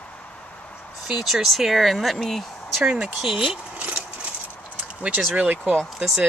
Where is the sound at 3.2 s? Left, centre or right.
Centre.